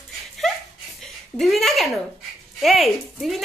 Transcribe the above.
দিবি না কেন? এই দিবি না।